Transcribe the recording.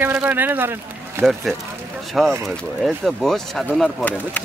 ধরছে সব হইব। এই তো বহুত সাধনার পরে, বুঝছেন।